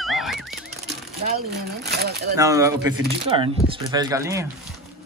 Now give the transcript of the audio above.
Galinha, né? Não, eu prefiro de carne. Você prefere de galinha?